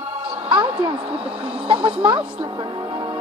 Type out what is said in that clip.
I danced with the prince. That was my slipper.